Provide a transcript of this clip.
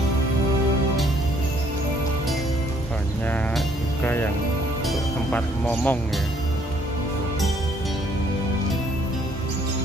Banyak juga yang untuk tempat momong ya.